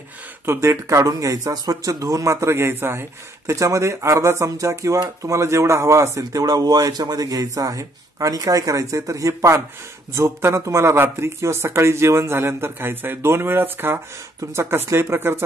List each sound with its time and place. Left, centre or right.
0.5 s speech: right